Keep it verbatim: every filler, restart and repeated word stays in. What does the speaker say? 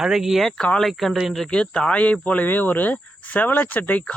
அழகிய காளைக்கன்று இன்றைக்கு தாயை போலவே ஒரு செவலச்சட்டை.